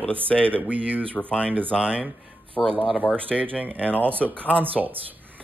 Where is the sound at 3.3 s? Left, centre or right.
Right.